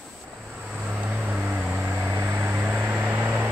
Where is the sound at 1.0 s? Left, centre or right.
Centre.